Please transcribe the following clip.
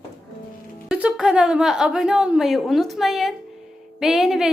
YouTube kanalıma abone olmayı unutmayın. Beğeni ve